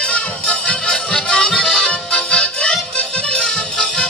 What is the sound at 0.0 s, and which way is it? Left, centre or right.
Music, left.